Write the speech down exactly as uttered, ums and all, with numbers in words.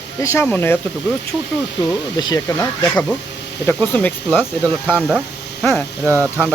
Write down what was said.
এই সামান্য এতটুকু ছোট একটু, বেশি একটা না, দেখাবো। এটা কোসোমেক্স প্লাস, এটা হলো ঠান্ডা, হ্যাঁ, এটা ঠান্ডা।